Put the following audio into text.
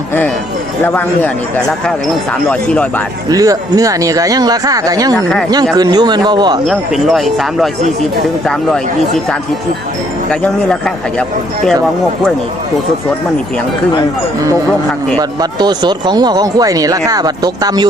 เออระหว่างเนื้อนี่ก็ราคาก็ยัง300 400 บาท เลือเนื้อนี่ก็ยังราคาก็ยังขึ้นอยู่แม่นบ่พ่อ ยังเป็น100 340ถึง320 30ก็ยังมีราคาขยับขึ้นแต่ว่างัวควายนี่ตัวสดๆมันนี่เพียงคือยังตกลงคักแท้ บัดตัวสดของงัวของควายนี่ราคาบัดตกต่ำอยู่